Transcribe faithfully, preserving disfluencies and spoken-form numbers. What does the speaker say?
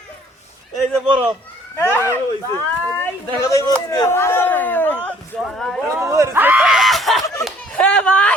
এই যে বরফ বরফ হইছে, দেখা যায় আজকে। ভাই।